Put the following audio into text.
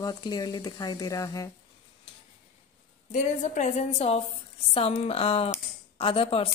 बहुत क्लियरली दिखाई दे रहा है। There is a presence of some other person.